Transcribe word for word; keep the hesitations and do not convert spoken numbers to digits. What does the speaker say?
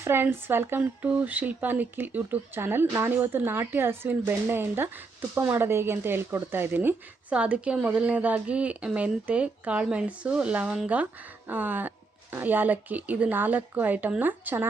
Friends, welcome to Shilpa Nikhil YouTube channel. ನಾನಿವತ್ತು ನಾಟಿ ಹಸುವಿನ ಬೆಣ್ಣೆಯಿಂದ ತುಪ್ಪ ಮಾಡೋದು ಹೇಗೆ ಅಂತ ಹೇಳ್ಕೊಡ್ತಾ ಇದ್ದೀನಿ. ಸೊ ಅದಕ್ಕೆ ಮೊದಲನೇದಾಗಿ ಮೆಂತೆ, ಕಾಳುಮೆಣಸು, ಲವಂಗ, ಏಲಕ್ಕಿ, ಇದು ನಾಲ್ಕು ಐಟಮ್ನ ಚೆನ್ನಾಗಿ.